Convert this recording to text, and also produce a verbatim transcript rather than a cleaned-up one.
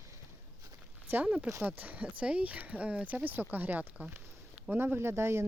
Ця, наприклад, цей, ця висока грядка, вона виглядає.